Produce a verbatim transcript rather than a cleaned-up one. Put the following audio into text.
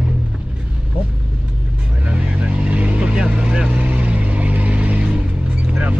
Hop. Hai la linie. Tot piatră, în dreapta. Dreapta.